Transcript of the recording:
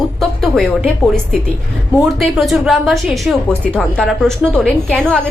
উত্তপ্ত হয়ে ওঠে পরিস্থিতি। মুহূর্তেই প্রচুর গ্রামবাসী এসে উপস্থিত হন। তারা প্রশ্ন তোলেন, কেন আগে